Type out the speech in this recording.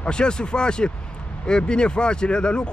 Așa se face binefacerea, dar nu.